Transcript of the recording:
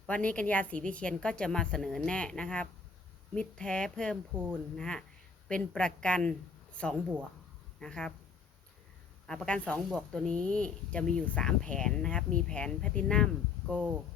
วันนี้กัญญาศรีวิเชียนก็จะมาเสนอแนะนะครับ มิตรแท้เพิ่มพูนนะฮะเป็นประกัน2บวกนะครับ ประกัน2บวกตัวนี้จะมีอยู่ 3 แผนนะครับ มีแผนแพลตินัมโก